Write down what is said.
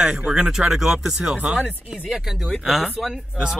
Hey, we're going to try to go up this hill, huh? This one is easy, I can do it. But this one, This